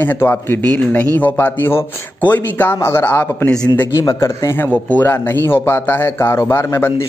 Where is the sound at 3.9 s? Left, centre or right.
Left.